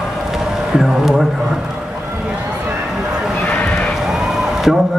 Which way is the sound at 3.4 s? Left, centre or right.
Left.